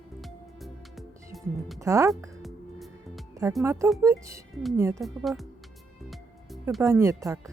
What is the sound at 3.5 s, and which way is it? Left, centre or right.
Speech, centre.